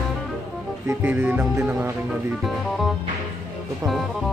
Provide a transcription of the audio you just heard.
Pipili lang din ang aking mabibili. Ito pa oh.